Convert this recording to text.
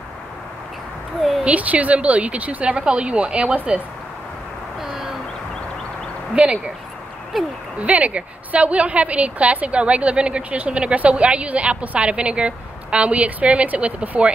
Blue. He's choosing blue. You can choose whatever color you want. And what's this? Vinegar. Vinegar. Vinegar. So we don't have any classic or regular vinegar, traditional vinegar. So we are using apple cider vinegar. We experimented with it before.